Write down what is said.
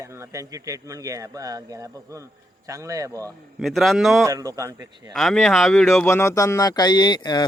त्यांना त्यांची ट्रीटमेंट घेण्यापासून चांगलं आहे बुवा मित्रांनो, इतर लोकांपेक्षा. आम्ही हा व्हिडिओ बनवताना काही